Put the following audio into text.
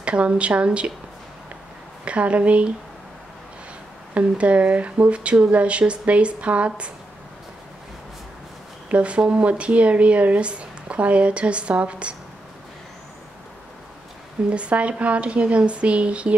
Can change color and move to the shoelace part. The foam material is quite soft. In the side part, you can see here.